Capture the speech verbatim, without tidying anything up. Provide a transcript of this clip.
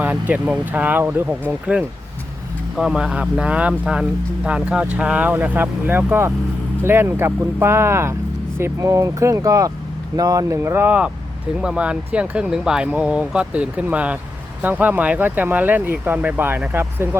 มาณเจ็ดโมงเช้าหรือหกโมงครึ่ง ก็มาอาบน้ำทานทานข้าวเช้านะครับ แล้วก็ เล่นกับคุณป้า สิบโมงครึ่งก็นอนหนึ่งรอบถึงประมาณเที่ยงครึ่งถึงบ่ายโมงก็ตื่นขึ้นมาน้องผ้าไหมก็จะมาเล่นอีกตอนบ่ายๆนะครับ ซึ่งก็